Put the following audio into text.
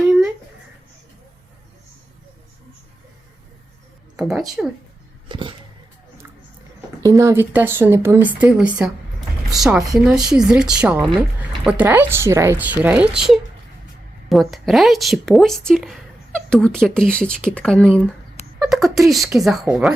Побачили? І навіть те, що не помістилося в шафі нашій з речами. От речі, речі, речі. От речі, постіль. І тут є трішечки тканин. Отако трішки заховано.